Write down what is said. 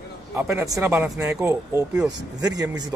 Απέναντι σε ένα Παναθηναϊκό ο οποίος δεν γεμίζει το